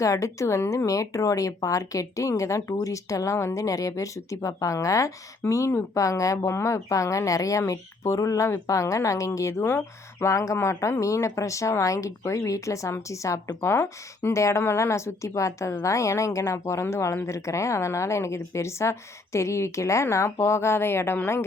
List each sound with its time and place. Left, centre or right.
0.0 s speech: left
0.9 s speech: left
10.3 s speech: left